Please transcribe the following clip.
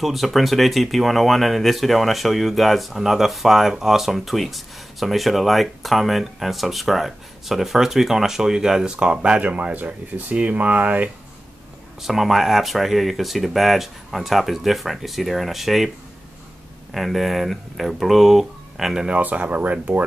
This is Prince with ATP 101, and in this video I want to show you guys another 5 awesome tweaks. So make sure to like, comment, and subscribe. So the first tweak I want to show you guys is called Badgomizer. If you see some of my apps right here, you can see the badge on top is different. You see they're in a shape, and then they're blue, and then they also have a red border.